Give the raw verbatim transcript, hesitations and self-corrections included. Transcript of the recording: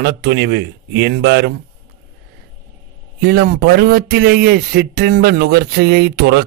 மனத்துணிவு என்பாரும். இளம் பருவத்திலேயே சிற்றின்ப நுகர்ச்சியை துறக்க.